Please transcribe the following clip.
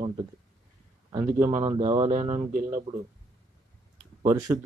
ఉంటుంది. అందుకే మనం దేవాలయానికి వెళ్ళినప్పుడు పరిశుద్ధ.